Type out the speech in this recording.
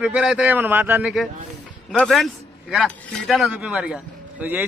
Prepare అయితే ఏమన్నా మాట్లాడనీకి. ఇంకో ఫ్రెండ్స్ ఇక్కడ స్వీట్ అన్న చూపి మరి నువ్వు.